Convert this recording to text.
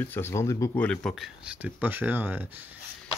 Ça se vendait beaucoup à l'époque. C'était pas cher.